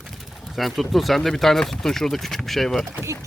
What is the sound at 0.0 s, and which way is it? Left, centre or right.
Speech, centre.